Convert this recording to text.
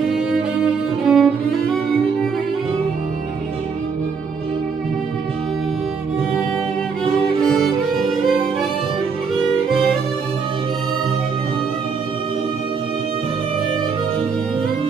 (no speech)